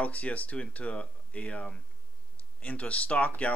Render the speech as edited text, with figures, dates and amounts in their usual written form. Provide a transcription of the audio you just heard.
Galaxy S2 into a stock.